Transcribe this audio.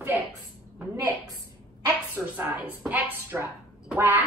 Fix, mix, exercise, extra, wax.